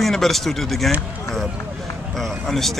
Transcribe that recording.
Being a better student of the game, understanding.